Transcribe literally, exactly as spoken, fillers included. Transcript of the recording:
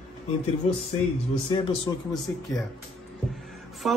Entre vocês, você é a pessoa que você quer. Fala.